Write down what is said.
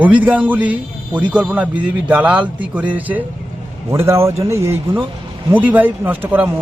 অভিজিৎ গাঙ্গুলি পরিকল্পনা বিজেপি দালালতি করে এসে ভোটে দাঁড়ানোর জন্য এইগুলো মোটিভাইভ নষ্ট করা।